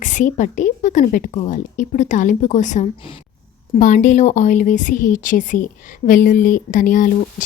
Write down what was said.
Mixie పట్టి పక్కన పెట్టుకోవాలి. ఇప్పుడు తాలింపు కోసం బాండీలో ఆయిల్ వేసి హీట్ చేసి వెల్లుల్లి, ధనియాలు,